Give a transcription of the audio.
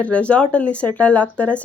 ರೆಸಾರ್ಟಲ್ಲಿ settle ಆಗ್ತಾರೆ.